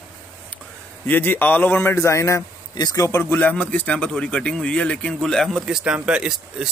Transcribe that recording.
ये जी all over में design है। इसके ऊपर गुल अहमद की स्टैम्प है, थोड़ी कटिंग हुई है, लेकिन गुल अहमद की स्टैम्प है। इस